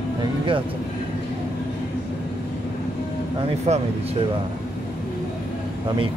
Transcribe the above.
È Anni fa mi diceva l'amico.